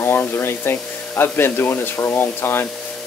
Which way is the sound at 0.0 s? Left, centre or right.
Left.